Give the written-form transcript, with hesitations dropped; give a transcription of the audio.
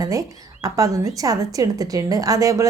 അപ്പോൾ അതൊന്ന് ചതച്ചെടുത്തിട്ടുണ്ട്. അതേപോലെ.